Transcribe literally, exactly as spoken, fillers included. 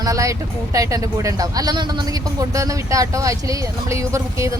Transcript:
തണലായിട്ട് കൂട്ടായിട്ട് എന്റെ കൂടെ ഉണ്ടാവും. അല്ലെന്നുണ്ടെന്നുണ്ടെങ്കിൽ ഇപ്പം കൊണ്ടുവന്ന് വിട്ട ആട്ടോ ആക്ച്വലി നമ്മൾ യൂബർ ബുക്ക് ചെയ്ത്.